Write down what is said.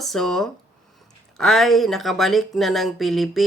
Ay nakabalik na ng Pilipinas.